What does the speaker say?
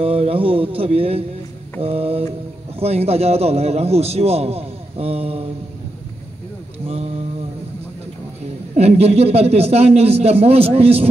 然后特别欢迎大家的到来，然后希望 And Gilgit Baltistan is the most peaceful.